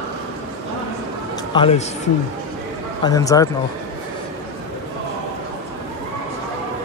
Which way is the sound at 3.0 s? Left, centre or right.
Centre.